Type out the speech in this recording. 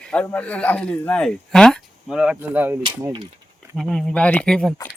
अरे मला लावलीच नाही. हा. मला वाटलं लावलीच नाही ती. बारीक आहे पण.